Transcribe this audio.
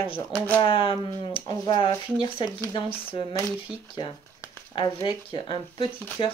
On va finir cette guidance magnifique avec un petit cœur.